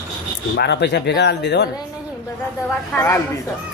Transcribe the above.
મારા પૈસા ભેગા હાલ દીધો ને. ઘરે નહીં, બધા દવાખાનામાં છે.